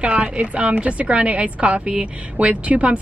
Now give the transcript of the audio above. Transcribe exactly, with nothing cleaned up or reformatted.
Got it's um just a grande iced coffee with two pumps.